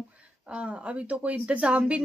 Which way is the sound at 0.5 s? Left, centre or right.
Centre.